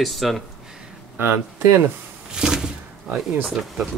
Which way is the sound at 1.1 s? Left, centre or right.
Right.